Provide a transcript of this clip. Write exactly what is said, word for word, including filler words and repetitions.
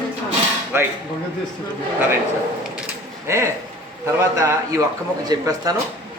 Right, సరే sir. ఏ తర్వాత ఈ ఒక్క ముక్క చెప్పేస్తాను.